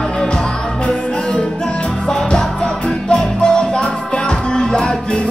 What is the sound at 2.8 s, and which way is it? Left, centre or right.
Music, left.